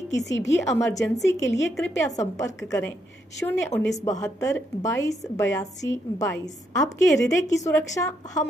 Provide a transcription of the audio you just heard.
किसी भी इमरजेंसी के लिए कृपया संपर्क करें 01972 22 82 22। आपके हृदय की सुरक्षा हम।